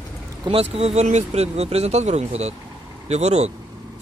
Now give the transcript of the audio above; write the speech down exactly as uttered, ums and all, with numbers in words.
Cum ați că vă, vă numiți, vă prezentați, vă rog, încă o dată? Eu vă rog.